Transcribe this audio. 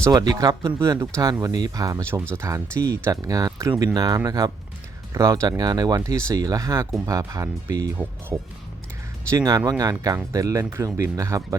สวัสดีครับเพื่อนๆทุกท่านวันนี้พามาชมสถานที่จัดงานเครื่องบินน้ำนะครับ เราจัดงานในวันที่ 4 และ 5 กุมภาพันธ์ ปี 66 ชื่องานว่างานกางเต็นท์เล่นเครื่องบินนะครับ